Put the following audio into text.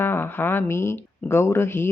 हा मी गौरही.